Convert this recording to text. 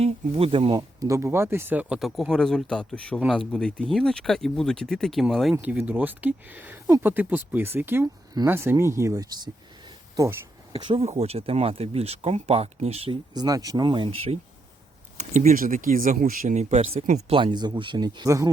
Будемо добиватися отакого результату, що в нас буде йти гілочка і будуть йти такі маленькі відростки, ну, по типу списиків на самій гілочці. Тож, якщо ви хочете мати більш компактніший, значно менший і більше такий загущений персик, ну, в плані загущений, загружений.